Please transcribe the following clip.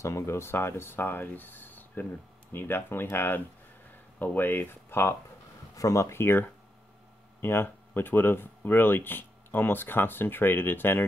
Some will go side to side. You definitely had a wave pop from up here, yeah, which would have really almost concentrated its energy.